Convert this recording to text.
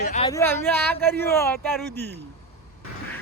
આજે અમે આ કર્યું અત્યાર સુધી.